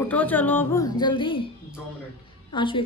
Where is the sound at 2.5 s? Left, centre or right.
Centre.